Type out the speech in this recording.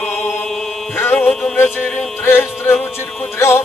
Pe o Dumnezeire în trei străluciri cu dreapta.